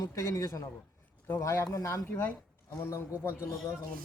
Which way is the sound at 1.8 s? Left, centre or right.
Left.